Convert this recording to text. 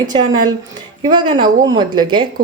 Channel. ಇವಾಗ ನಾವು ಮೊದಲಿಗೆ.